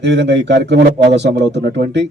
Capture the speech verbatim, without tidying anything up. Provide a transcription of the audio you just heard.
అదేవిధంగా ఈ కార్యక్రమంలో భాగస్వాములు అవుతున్నటువంటి.